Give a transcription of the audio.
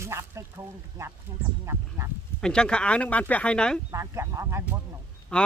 ញាប់ពេកគ្រូ ញាប់ខ្ញុំថាញាប់ញាប់ អញ្ចឹងខោអាវនឹងបានពាក់ហើយនៅ? បានពាក់មកថ្ងៃមុននោះ។